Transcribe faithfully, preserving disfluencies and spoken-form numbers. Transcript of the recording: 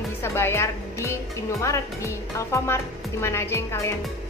Bisa bayar di Indomaret, di Alfamart, di mana aja yang kalian.